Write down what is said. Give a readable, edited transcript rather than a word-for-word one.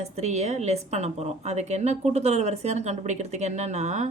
-3யை less பண்ண போகிறோம். அதுக்கு என்ன கூட்டுத்தொடர் வரிசையானு கண்டுபிடிக்கிறதுக்கு என்னென்னா,